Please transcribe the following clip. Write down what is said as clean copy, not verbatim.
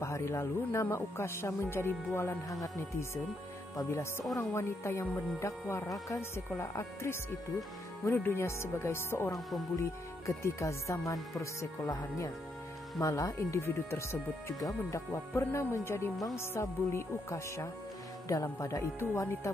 Hari lalu, nama Uqasha menjadi bualan hangat netizen apabila seorang wanita yang mendakwa rakan sekolah aktris itu menuduhnya sebagai seorang pembuli ketika zaman persekolahannya. Malah individu tersebut juga mendakwa pernah menjadi mangsa buli Uqasha. Dalam pada itu, wanita